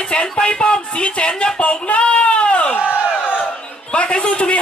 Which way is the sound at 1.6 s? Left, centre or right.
Left.